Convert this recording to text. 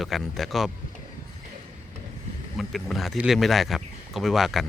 ยวกัน แต่ก็ มันเป็นปัญหาที่เลี่ยงไม่ได้ครับ ก็ไม่ว่ากัน